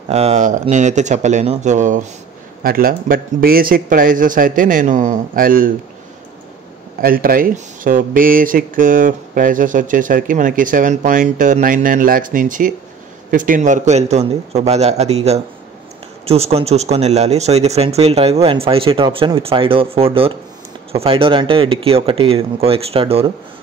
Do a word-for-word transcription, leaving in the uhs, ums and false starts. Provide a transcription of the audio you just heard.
నేనైతే చెప్పలేను. సో అట్లా, but basic prices అయితే నేను I I try. So basic prices వచ్చేసరికి మనకి seven point nine nine lakhs నుంచి ఫిఫ్టీన్ వరకు వెళ్తుంది. సో బాగా అది ఇక చూసుకొని చూసుకొని వెళ్ళాలి. సో ఇది front wheel drive and five seater option with five door, four door. So five door అంటే డిక్కీ ఒకటి, ఇంకో ఎక్స్ట్రా డోర్.